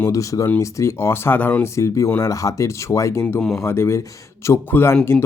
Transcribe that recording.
মধুসূদন মিস্ত্রি অসাধারণ শিল্পী, ওনার হাতের ছোঁয়ায় কিন্তু মহাদেবের চক্ষুদান কিন্তু।